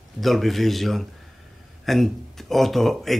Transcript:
Dolby Vision, and Auto